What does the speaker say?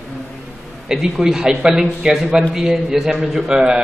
यदि कोई हाइपरलिंक कैसे बनती है, जैसे हमने जो